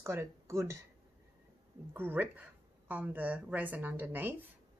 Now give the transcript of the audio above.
Got a good grip on the resin underneath.